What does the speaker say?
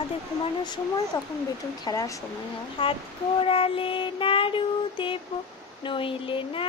আমাদের ঘুমানোর সময়, তখন বেটুর খেলার সময় হয়। হাত ঘোরালে নাড়ু দেব, নইলে না।